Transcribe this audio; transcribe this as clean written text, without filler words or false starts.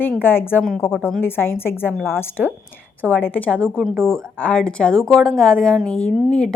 ఇంకా ఎగ్జామ్ ఇంకొకటి ఉంది, science exam last. So వాడైతే చదువుకుంటూ, ఆడు చదువుకోవడం కాదు కానీ ఇన్ని.